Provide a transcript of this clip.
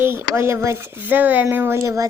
Олівець, зелений олівець.